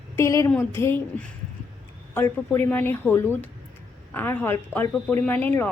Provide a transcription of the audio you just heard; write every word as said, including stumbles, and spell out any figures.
তেলের মধ্যেই অল্প পরিমাণে হলুদ আর অল্প পরিমাণে।